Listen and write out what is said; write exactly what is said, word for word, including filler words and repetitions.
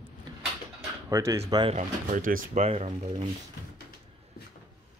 Heute ist Bayram. Heute ist Bayram bei uns.